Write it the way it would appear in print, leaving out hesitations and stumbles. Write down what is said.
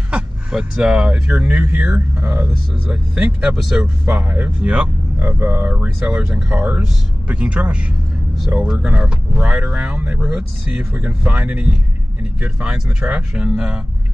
But if you're new here, this is, I think, episode 5 of Resellers and Cars. Picking trash. So we're gonna ride around neighborhoods, see if we can find any good finds in the trash, and